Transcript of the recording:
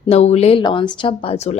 नवले लॉन्सच्या बाजूला.